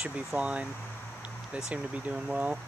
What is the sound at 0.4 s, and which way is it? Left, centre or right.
Speech, right.